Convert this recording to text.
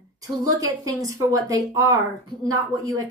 To look at things for what they are, not what you